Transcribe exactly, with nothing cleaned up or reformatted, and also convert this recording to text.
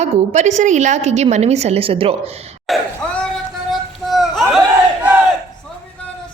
ಹಾಗೂ ಪರಿಸರ ಇಲಾಖೆಗೆ ಮನವಿ ಸಲ್ಲಿಸಿದರು. ಭಾರತ ರತ್ನ. ಸಂವಿಧಾನ.